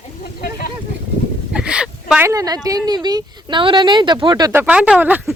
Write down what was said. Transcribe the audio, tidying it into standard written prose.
पाहिलं ना त्यांनी बी नवरा नाही तर फोटो तर पाठवला.